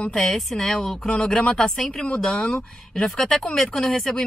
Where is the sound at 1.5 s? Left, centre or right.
Centre.